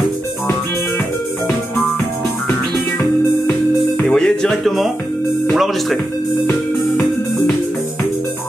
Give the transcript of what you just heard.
Et vous voyez, directement, on l'a enregistré.